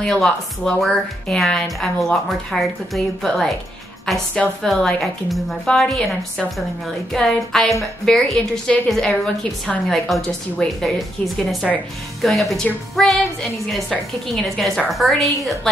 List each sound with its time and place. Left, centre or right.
0.0 s a woman's voice: centre